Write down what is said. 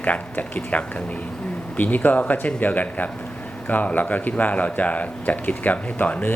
การจัดกิจกรรมครั้งนี้ ปีนี้ก็เช่นเดียวกันครับ ก็เราก็คิดว่าเราจะจัดกิจกรรมให้ต่อเนื่อง